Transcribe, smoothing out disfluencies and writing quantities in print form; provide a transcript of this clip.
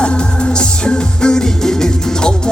우리는.